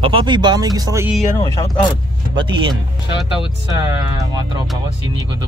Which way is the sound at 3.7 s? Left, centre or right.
Centre.